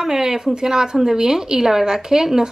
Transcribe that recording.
Me funciona bastante bien y la verdad es que no